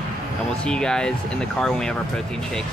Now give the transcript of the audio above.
And we'll see you guys in the car when we have our protein shakes.